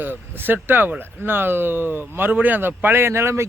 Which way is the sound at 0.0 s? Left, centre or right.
Right.